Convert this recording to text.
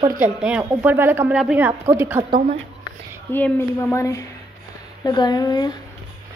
ऊपर चलते हैं, ऊपर वाला कमरा भी मैं आपको दिखाता हूँ मैं। ये मेरी मम्मा ने लगाए हुए हैं।